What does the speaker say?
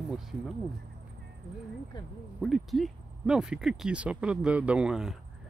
Assim não? Eu nunca vi. Olha aqui. Não, fica aqui só pra dar uma.